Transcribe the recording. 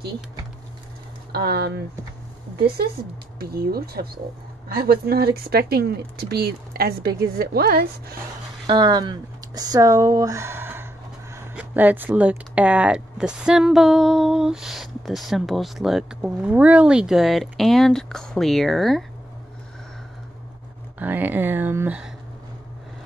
This is beautiful. I was not expecting it to be as big as it was. So let's look at the symbols. The symbols look really good and clear. I am